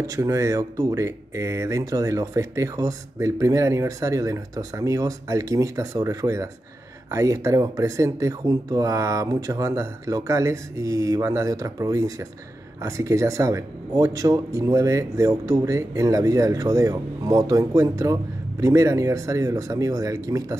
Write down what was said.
8 y 9 de octubre, dentro de los festejos del primer aniversario de nuestros amigos Alquimistas sobre Ruedas. Ahí estaremos presentes junto a muchas bandas locales y bandas de otras provincias. Así que ya saben, 8 y 9 de octubre en la Villa del Rodeo, Motoencuentro, primer aniversario de los amigos de Alquimistas.